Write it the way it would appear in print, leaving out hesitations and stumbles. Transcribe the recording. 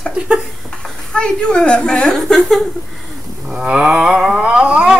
How you doing that, man?